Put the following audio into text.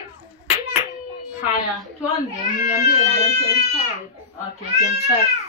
Haya, tuanze, mniambie. You can start. Okay, you can start.